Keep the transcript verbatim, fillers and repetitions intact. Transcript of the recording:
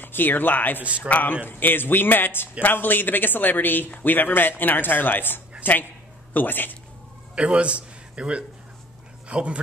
Here live, um, is we met yes. probably the biggest celebrity we've ever met in our entire lives. Tank, who was it? It was, it was, I hope I'm